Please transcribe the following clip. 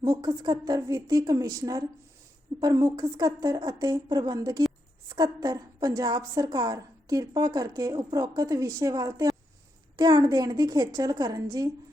مکھ سکتر، وتی کمشنر، پرمکھ سکتر اتے پربندھکی سکتر، پنجاب سرکار، کرپا کر کے اپروکت وشے ول دھیان دین دی کھیچل کرن جی۔